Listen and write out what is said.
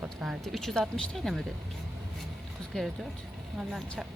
Kod verdi. 360 TL mi ödedik? 9 kere 4. Hemen çarp.